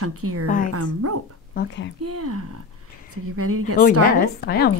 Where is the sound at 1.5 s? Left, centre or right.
Left.